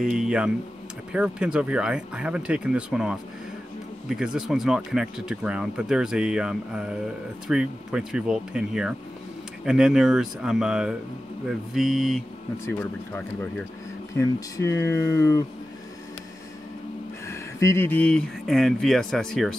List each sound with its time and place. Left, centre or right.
0.0 s speech: centre
17.3 s speech: centre